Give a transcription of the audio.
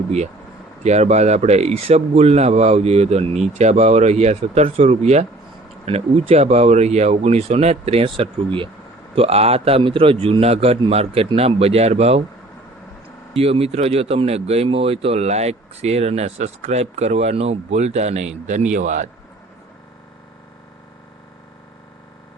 રૂપિયા. ત્યારબાદ આપણે ઈસબગુલના ભાવ જોઈએ તો નીચા ભાવ રહ્યા 1700 રૂપિયા અને ઊંચા ભાવ રહ્યા 1963 રૂપિયા. તો આ હતા મિત્રો જુનાગઢ માર્કેટના બજાર ભાવ. વિડીયો મિત્રો જો તમને ગમ્યો હોય તો લાઇક, શેર અને સબસ્ક્રાઈબ કરવાનું ભૂલતા નહીં. ધન્યવાદ.